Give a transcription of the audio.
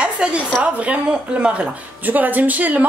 ساليتها vraiment الماء غلا. Du coup غادي نمشي للماء.